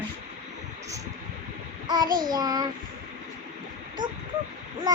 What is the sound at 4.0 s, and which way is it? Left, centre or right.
Child singing, right.